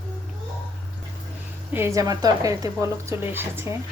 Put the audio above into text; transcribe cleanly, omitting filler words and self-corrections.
এই যে আমার তরকারিতে বলক চলে এসেছে।